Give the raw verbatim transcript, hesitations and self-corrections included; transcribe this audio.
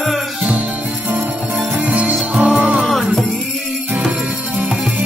This is all I need.